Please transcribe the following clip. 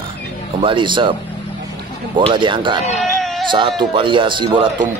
Kembali serve. Bola diangkat. Satu variasi bola.